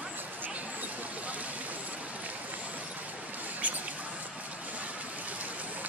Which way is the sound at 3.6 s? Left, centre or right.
Right.